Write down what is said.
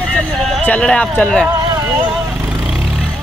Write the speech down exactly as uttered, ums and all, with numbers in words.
चल रहे हैं आप, चल रहे हैं।